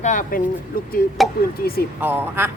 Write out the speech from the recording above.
ก็เป็นลูกปืน G10 อ๋ออ่ะ